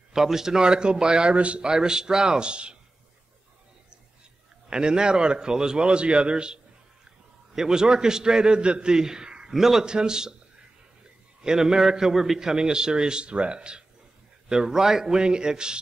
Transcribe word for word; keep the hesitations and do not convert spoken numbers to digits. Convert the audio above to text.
Published an article by Iris, Iris Strauss. And in that article, as well as the others, it was orchestrated that the militants in America were becoming a serious threat. The right-wing